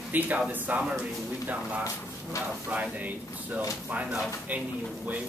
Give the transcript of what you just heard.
Dig out the summary we done last Friday, so find out any way.